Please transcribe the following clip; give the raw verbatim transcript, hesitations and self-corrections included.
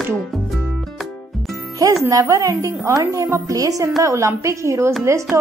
Two. His never-ending earned him a place in the Olympic Heroes list of.